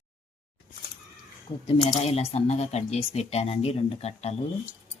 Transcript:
కొత్తిమీర ఇలా సన్నగా కట్ చేసి పెట్టానండి, 2 కట్టలు.